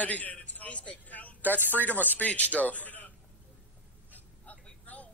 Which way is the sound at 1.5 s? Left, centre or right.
Right.